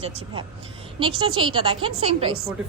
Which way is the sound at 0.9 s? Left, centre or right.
Centre.